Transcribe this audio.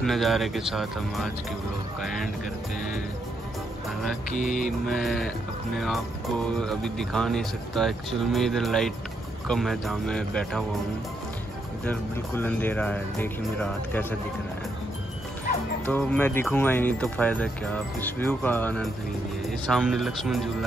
नज़ारे के साथ हम आज के व्लॉग का एंड करते हैं। हालांकि मैं अपने आप को अभी दिखा नहीं सकता, एक्चुअल में इधर लाइट कम है जहाँ मैं बैठा हुआ हूँ, इधर बिल्कुल अंधेरा है। देखिए मेरा हाथ कैसा दिख रहा है, तो मैं दिखूंगा ही नहीं तो फ़ायदा क्या। आप इस व्यू का आनंद लीजिए। ये सामने लक्ष्मण झूला।